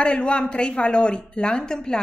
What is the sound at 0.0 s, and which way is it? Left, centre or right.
A woman's voice, left.